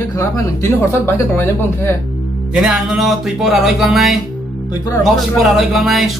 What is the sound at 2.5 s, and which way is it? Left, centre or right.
Speech, centre.